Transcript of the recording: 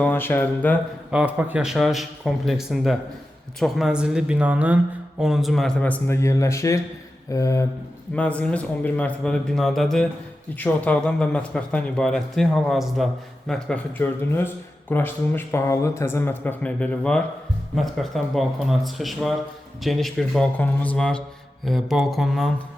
Xırdalan şəhərində Afaq yaşayış kompleksində çoxmənzilli binanın 10-cu mərtəbəsində yerləşir. Mənzilimiz 11 mərtəbəli binadadır. 2 otaqdan və mətbəxdən ibarətdir. Hal-hazırda mətbəxi gördünüz. Quraşdırılmış bahalı təzə mətbəx mebeli var. Mətbəxdən balkona çıxış var. Geniş bir balkonumuz var. Balkondan.